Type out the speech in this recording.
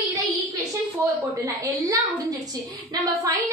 இதை ஈக்குவேஷன் 4 போட்டுடலாம். எல்லாம் முடிஞ்சிருச்சு. நம்ம ஃபைனல்.